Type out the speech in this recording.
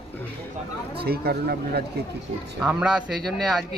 সেই কারণে আপনারা আজকে কি করছেন? আমরা সেই জন্যে আজকে।